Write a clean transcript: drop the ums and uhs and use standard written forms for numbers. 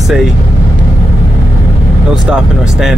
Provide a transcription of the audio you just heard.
Say no stopping or standing.